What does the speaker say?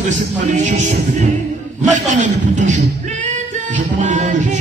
De cette malédiction sur toi. Maintenant même pour toujours. Je commande au nom de Jésus.